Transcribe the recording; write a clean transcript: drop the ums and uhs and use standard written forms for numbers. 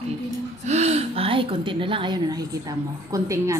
Ay, konti na lang. Ayun na nakikita mo. Konti nga.